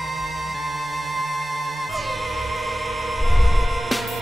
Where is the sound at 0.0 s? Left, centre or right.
Centre.